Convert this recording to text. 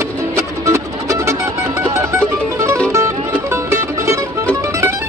(no speech)